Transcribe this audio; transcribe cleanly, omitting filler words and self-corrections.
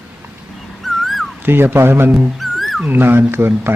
ที่อย่าปล่อยให้มัน นานเกินไป